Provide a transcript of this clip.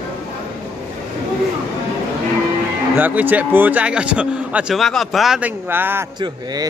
Lah kuwi jek bocah iki aja makok banting. Waduh, wis.